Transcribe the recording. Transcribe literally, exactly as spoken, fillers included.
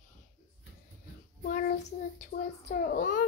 What is the twister? Oh.